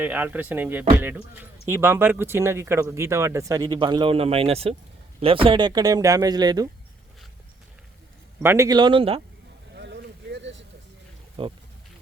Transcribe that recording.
Alteration ఏం చేయలేడు. ఈ బంపర్కు చిన్నగా ఇక్కడ ఒక గీత పడ్డది సార్. ఇది బండిలో ఉన్న minus. Left side ఎక్కడ ఏం డ్యామేజ్ లేదు. బండికి లోన్ ఉందా? ఓకే.